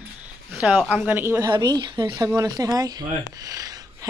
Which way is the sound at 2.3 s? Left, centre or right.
Right.